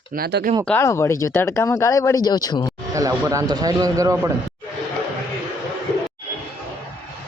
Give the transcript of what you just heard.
ના તો કે હું કાળો પડી ગયો, તડકામાં કાળે પડી જાઉં છું. એટલે ઉપર આમ તો સાઈડમાં કરવા પડે ને.